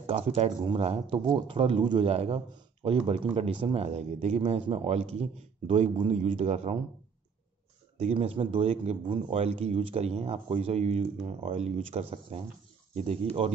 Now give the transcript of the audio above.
काफ़ी टाइट घूम रहा है, तो वो थोड़ा लूज हो जाएगा और ये वर्किंग कंडीशन में आ जाएगी। देखिए मैं इसमें ऑयल की दो एक बूंद यूज कर रहा हूँ। देखिए मैं इसमें दो एक बूंद ऑयल की यूज करी है, आप कोई सा ऑयल यूज कर सकते हैं। ये देखिए, और।